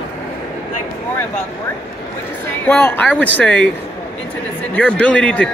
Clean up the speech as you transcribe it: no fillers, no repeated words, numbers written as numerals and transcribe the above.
Like more about work, would you say? Well, I would say your ability to